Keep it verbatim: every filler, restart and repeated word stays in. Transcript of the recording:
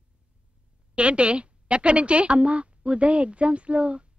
ఏంటి ఎక్కడి నుంచి? అమ్మా, ఉదయ్ ఎగ్జామ్స్ లో.